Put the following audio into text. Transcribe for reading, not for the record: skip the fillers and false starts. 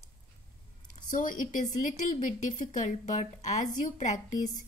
So it is little bit difficult, but as you practice,